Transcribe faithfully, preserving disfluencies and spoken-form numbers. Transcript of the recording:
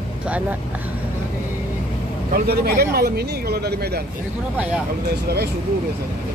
Ke anak. Kalau dari Medan malam ini, kalau dari Medan. Dari Surabaya. Kalau dari Surabaya subuh biasanya.